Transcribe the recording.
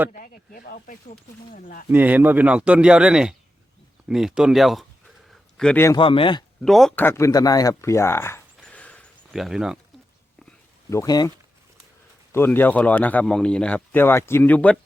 ได้ก็เก็บเอาไปซุปซุมื้อนั่นล่ะ นี่เห็นบ่พี่น้องต้นเดียวได้อนี่ นี่ต้นเดียว เกิดเองพร้อมไหมดกคักเป็นตะนายครับเพีย เพียพี่น้อง ดกแห้ง ต้นเดียวขอรอนะครับหมองนี้นะครับ แต่ว่ากินอยู่เบิด